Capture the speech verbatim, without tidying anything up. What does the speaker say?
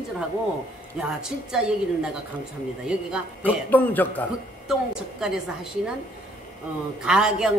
친절하고 야 진짜 여기는 내가 강추합니다. 여기가 극동젓갈. 극동젓갈에서 하시는 어, 가경.